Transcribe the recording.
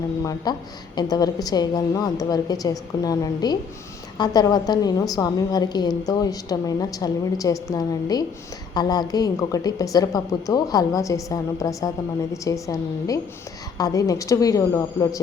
అనమాట. ఎంతవరకు చేయగలనో అంతవరకే చేసుకున్నానండి. ఆ తర్వాత నేను స్వామివారికి ఎంతో ఇష్టమైన చలివిడి చేస్తున్నానండి. అలాగే ఇంకొకటి పెసరపప్పుతో హల్వా చేశాను, ప్రసాదం అనేది చేశానండి. అది నెక్స్ట్ వీడియోలో అప్లోడ్.